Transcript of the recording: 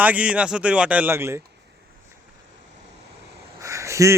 आग येईन असं तरी वाटायला लागले. ही.